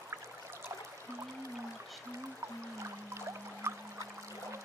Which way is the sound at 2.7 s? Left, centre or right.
Right.